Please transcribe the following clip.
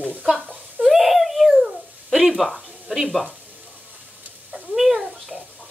Kako? Riba, riba.